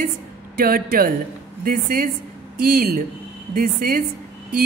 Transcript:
Turtle. This is eel. This is.